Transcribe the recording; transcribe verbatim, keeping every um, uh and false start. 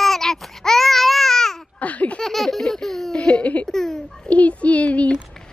Okay. You silly.